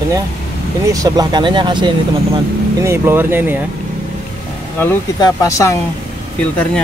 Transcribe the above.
Ini sebelah kanannya AC ini teman-teman. Ini blowernya ini ya. Lalu kita pasang filternya.